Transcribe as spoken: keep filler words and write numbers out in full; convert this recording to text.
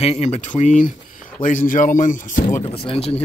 Paint in between, ladies and gentlemen. Let's take a look at this engine here.